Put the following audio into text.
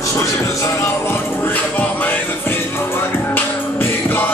Switching design, I rock for real, Balmains and Fendi. Big God.